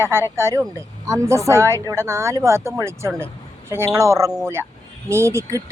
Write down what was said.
ആഹാരക്കാരും ഉണ്ട്. അന്തസ്സായിട്ട് ഇവിടെ നാല് ഭാഗത്തും വെളിച്ചമുണ്ട്. പക്ഷെ ഞങ്ങൾ ഉറങ്ങൂല. നീതി.